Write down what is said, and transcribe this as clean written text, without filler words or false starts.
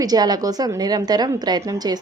విజయాల కోసం నిరంతరం ప్రయత్నం చేస్తూ.